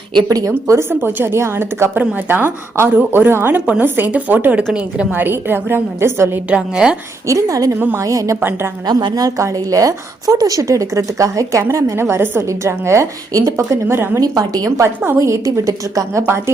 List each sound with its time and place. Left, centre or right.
0.2 s a woman's voice: right
0.9 s a woman's voice: right
2.0 s a woman's voice: right
4.7 s a woman's voice: centre
5.1 s a woman's voice: right
6.5 s a woman's voice: centre
7.3 s a woman's voice: right
8.4 s a woman's voice: right
8.9 s a woman's voice: right
13.8 s a woman's voice: right
14.2 s a woman's voice: right
14.8 s a woman's voice: right